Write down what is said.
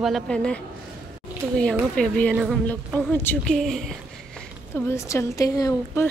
वाला पहना है। तो यहाँ पे अभी है ना हम लोग पहुँच चुके हैं, तो बस चलते हैं ऊपर।